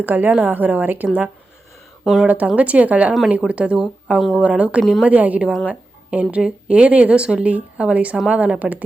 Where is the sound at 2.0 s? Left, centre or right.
Centre.